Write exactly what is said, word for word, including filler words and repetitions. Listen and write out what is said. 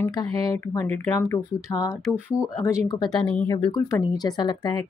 का है, two hundred gram tofu था। टोफू अगर जिनको पता नहीं है बिल्कुल पनीर जैसा लगता है।